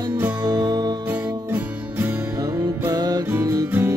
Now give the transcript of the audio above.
Mo ang pag-ibig.